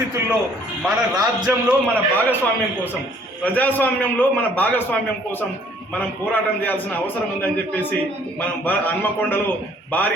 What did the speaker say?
పరిస్థితుల్లో మన రాజ్యంలో మన భాగస్వామ్యం కోసం, ప్రజాస్వామ్యంలో మన భాగస్వామ్యం కోసం మనం పోరాటం చేయాల్సిన అవసరం ఉందని చెప్పేసి మనం హన్మకొండలో భారీ.